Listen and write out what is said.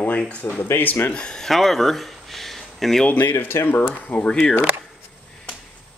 Length of the basement. However, in the old native timber over here,